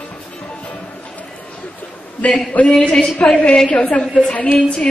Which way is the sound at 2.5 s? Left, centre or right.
Left.